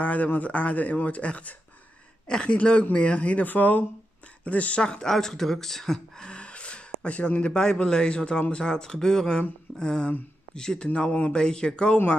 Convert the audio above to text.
Aarde, want de aarde wordt echt, echt niet leuk meer. In ieder geval, dat is zacht uitgedrukt. Als je dan in de Bijbel leest wat er allemaal gaat gebeuren, je zit er nou al een beetje komen.